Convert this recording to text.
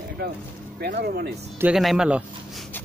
তুই আগে নাইমা ল।